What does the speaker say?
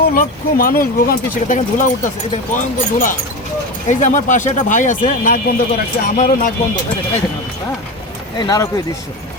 লক্ষ মানুষ ভোগান্তি শিকার। দেখেন ধুলা উঠতেছে, এই দেখেন ভয়ঙ্কর ধুলা। এই যে আমার পাশে একটা ভাই আছে, নাক বন্ধ করে রাখছে, আমারও নাক বন্ধ। এই দেখেন, এই দেখেন অবস্থা, হ্যাঁ, এই নারকীয় দৃশ্য।